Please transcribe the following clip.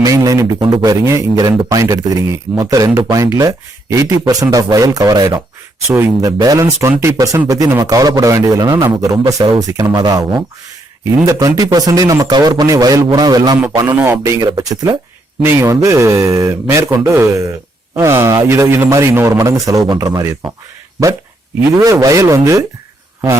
Main line இப்படி கொண்டு போயிறீங்க. இங்க ரெண்டு பாயிண்ட் எடுத்துக்கிறீங்க. மொத்தம் ரெண்டு பாயிண்ட்ல 80% ஆஃப் வயல் கவர் ஆயிடும். ஸோ இந்த பேலன்ஸ் 20% பத்தி நம்ம கவலைப்பட வேண்டியது இல்லைன்னா நமக்கு ரொம்ப செலவு சிக்கனமாக தான் ஆகும். இந்த 20% நம்ம கவர் பண்ணி வயல் பூரா வெள்ளாம பண்ணணும் அப்படிங்கிற பட்சத்துல நீங்க வந்து மேற்கொண்டு இதை இந்த மாதிரி இன்னொரு மடங்கு செலவு பண்ற மாதிரி இருக்கும். பட் இதுவே வயல் வந்து